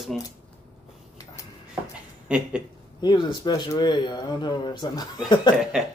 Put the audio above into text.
One. He was in special ed, y'all. I don't know or something.